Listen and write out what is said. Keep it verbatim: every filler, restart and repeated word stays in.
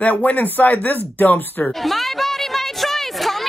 that went inside this dumpster. My body, my choice. Call